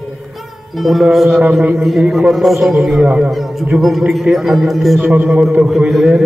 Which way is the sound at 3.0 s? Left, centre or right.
Centre.